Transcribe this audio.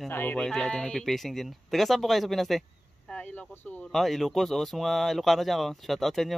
Yan, kababayan sila natin nagpipacing din. Taga saan po kayo sa Pinas, te? Sa Ilocos Sur. Ah, Ilocos. O, sa mga Ilocano dyan, oh. Shout out sa inyo.